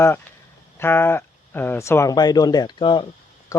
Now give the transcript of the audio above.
ถ้า สว่างไปโดนแดดก็